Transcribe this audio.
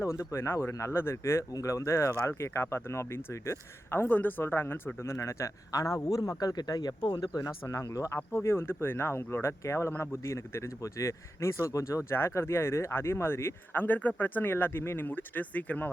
வந்து பார்த்தீங்கன்னா ஒரு நல்லது இருக்குது, உங்களை வந்து வாழ்க்கையை காப்பாற்றணும் அப்படின்னு சொல்லிட்டு அவங்க வந்து சொல்கிறாங்கன்னு சொல்லிட்டு வந்து நினச்சேன். ஆனால் ஊர் மக்கள்கிட்ட எப்போ வந்து பார்த்தீங்கன்னா சொன்னாங்களோ அப்போவே வந்து பார்த்தீங்கன்னா அவங்களோட கேவலமான புத்தி எனக்கு தெரிஞ்சு போச்சு. நீ கொஞ்சம் ஜாக்கிரதையாக இரு, அதே மாதிரி அங்கே இருக்கிற பிரச்சனை எல்லாத்தையுமே நீ முடிச்சுட்டு சீக்கிரமாக.